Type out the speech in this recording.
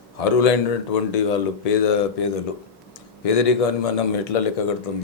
అర్హులైనటువంటి వాళ్ళు పేదలు, పేదరికాన్ని మనం ఎట్లా లెక్క కడతాం?